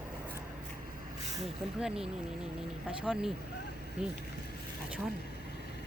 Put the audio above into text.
นี่เพื่อนๆนี่นี่นี่นี่นี่ปลาช่อนนี่ นี่ ปลาช่อน